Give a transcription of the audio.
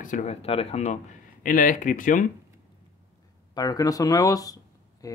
Se los voy a estar dejando en la descripción. Para los que no son nuevos,